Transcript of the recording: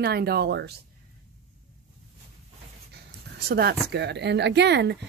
$9. So that's good. And again,